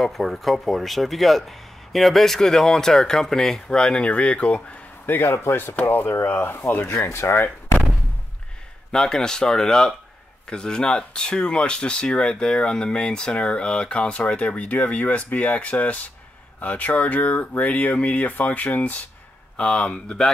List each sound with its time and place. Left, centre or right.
0.0 s speech: centre; by 4.8 s left
5.2 s speech: left
6.4 s speech: left
6.9 s speech: left
7.3 s door: left
8.9 s speech: centre